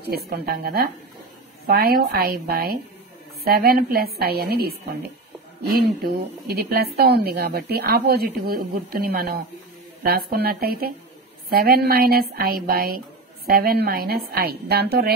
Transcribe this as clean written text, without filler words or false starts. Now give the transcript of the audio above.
చేసుకుంటాం కదా. 5i by 7 plus I అని తీసుకోండి. ఇంటూ ఇది ప్లస్ తో ఉంది కాబట్టి ఆపోజిట్ గుర్తుని మనం రాసుకున్నట్టయితే 7 minus I by 7 minus I. దాంతో.